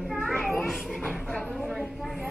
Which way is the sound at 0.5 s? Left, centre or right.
Centre.